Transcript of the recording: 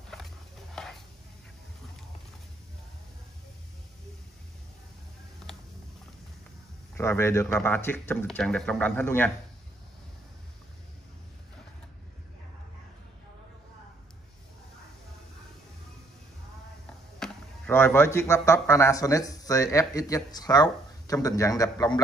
Rồi về được là ba chiếc trong tình trạng đẹp long lanh hết luôn nha. Rồi với chiếc laptop Panasonic CF-XZ6 trong tình trạng đẹp long lanh.